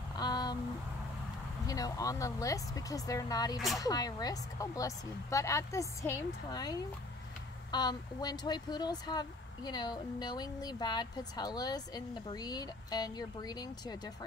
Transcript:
you know, on the list because they're not even high risk. Oh, bless you. But at the same time, when toy poodles have, you know, knowingly bad patellas in the breed and you're breeding to a different